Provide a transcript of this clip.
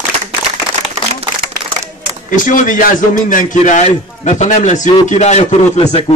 És jól vigyázzon minden király, mert ha nem lesz jó király, akkor ott leszek.